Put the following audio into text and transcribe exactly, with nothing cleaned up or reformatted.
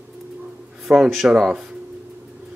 Phone shut off.